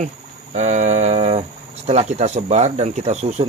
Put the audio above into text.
Setelah kita sebar dan kita susun.